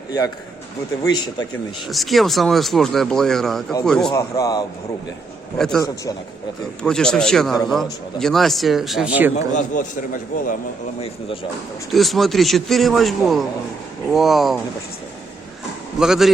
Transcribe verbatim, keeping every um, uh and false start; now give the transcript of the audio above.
Як бути вище, так і нижче. С кем самая сложная была игра? Какой? А друга гра в групі. Проти Это Шевченка. Проти, Против Шевченко, Віктора- Віктора да? Молодшого, да. Династия Шевченко. Да, ми, ми, у нас було чотири матчболи, а ми, але ми їх не дожали трошки. Ты смотри, четыре матчбола было. Вау. Не пощастило. Благодарим.